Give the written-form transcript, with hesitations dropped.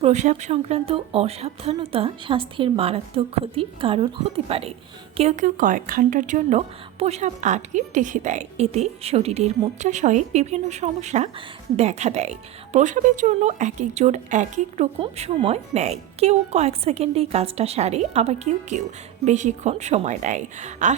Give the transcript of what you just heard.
প্রস্রাব সংক্রান্ত অসাবধানতা স্বাস্থ্যের মারাত্মক ক্ষতির কারণ হতে পারে। কেউ কেউ কয়েক ঘন্টার জন্য প্রস্রাব আটকে রেখে দেয়, এতে শরীরের মূত্রাশয়ে বিভিন্ন সমস্যা দেখা দেয়। প্রস্রাবের জন্য এক একজন এক এক রকম সময় নেয়। কেউ কয়েক সেকেন্ডেই কাজটা সারে, আবার কেউ কেউ বেশিক্ষণ সময় নেয়।